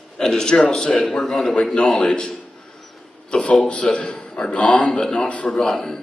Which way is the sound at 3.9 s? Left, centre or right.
Left.